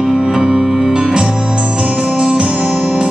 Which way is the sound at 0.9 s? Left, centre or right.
Centre.